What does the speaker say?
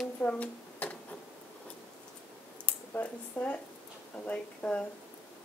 From the button set, I like the